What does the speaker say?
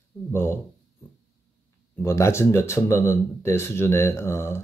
뭐 낮은 몇 천만 원대 수준의